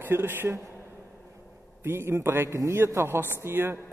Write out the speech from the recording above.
Kirche wie imprägnierter Hostie.